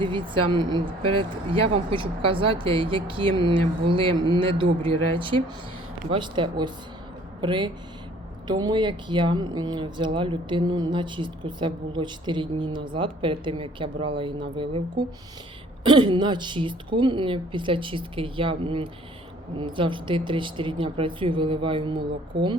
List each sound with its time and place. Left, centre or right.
0.0 s speech: centre